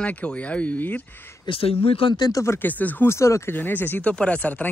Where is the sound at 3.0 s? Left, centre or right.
Left.